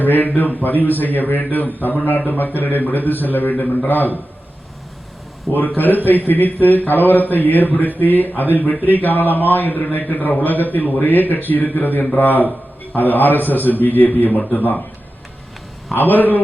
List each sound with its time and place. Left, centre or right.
0.0 s speech: left
5.5 s speech: left
16.0 s speech: left